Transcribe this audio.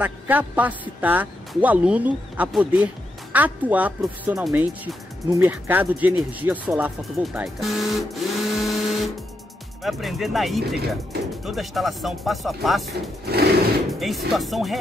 Para capacitar o aluno a poder atuar profissionalmente no mercado de energia solar fotovoltaica. Vai aprender na íntegra toda a instalação passo a passo em situação real.